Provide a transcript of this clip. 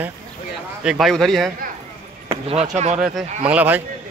एक भाई उधर ही है जो बहुत अच्छा दौड़ रहे थे, मंगला भाई।